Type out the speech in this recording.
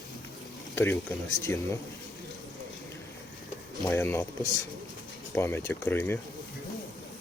Тарілка настінна. Має надпис "Пам'ять о Кримі".